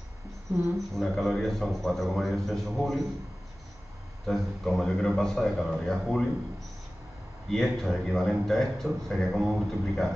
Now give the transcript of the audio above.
Una caloría son 4,18 julios. Entonces, como yo quiero pasar de caloría a julio, y esto es equivalente a esto, sería como multiplicar.